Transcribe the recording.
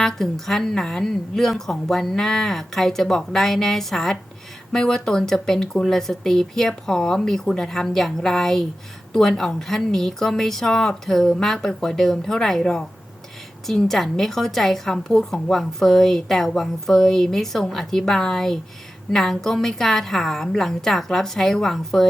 ากถึงขั้นนั้น เรื่องของวันหน้าใครจะบอกได้แน่ชัด ไม่ว่าตนจะเป็นกุลสตรีเพียบพร้อมมีคุณธรรมอย่างไร ตวนอ๋องท่านนี้ก็ไม่ชอบเธอมากไปกว่าเดิมเท่าไหร่หรอก จินจั๋นไม่เข้าใจคำพูดของหวังเฟย แต่หวังเฟยไม่ทรงอธิบาย นางก็ไม่กล้าถาม หลังจากรับใช้หวังเฟย